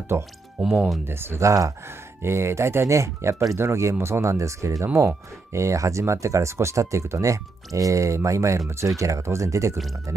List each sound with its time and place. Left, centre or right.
0.1 s speech: right